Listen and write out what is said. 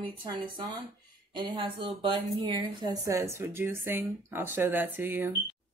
Let me turn this on, and it has a little button here that says for juicing. I'll show that to you.